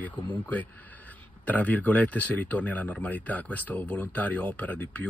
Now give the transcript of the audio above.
Che comunque, tra virgolette, si ritorni alla normalità. Questo volontario opera di più.